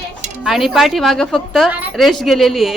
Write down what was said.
आणि पाठीमागं फक्त रेष गेलेली आहे.